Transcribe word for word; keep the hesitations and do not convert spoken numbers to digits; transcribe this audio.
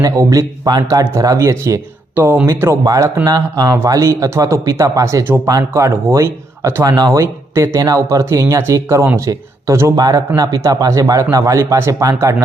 અને oblique PAN card ધરાવીએ છીએ. તો મિત્રો, બાળકના વાલી અથવા તો પિતા પાસે જો પાન કાર્ડ હોય અથવા ન હોય તે તેના ઉપરથી અહીંયા ચેક કરવાનું છે. તો જો બાળકના પિતા પાસે, બાળકના વાલી પાસે પાન કાર્ડ.